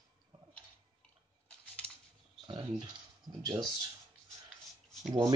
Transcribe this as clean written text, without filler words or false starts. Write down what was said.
And just warming.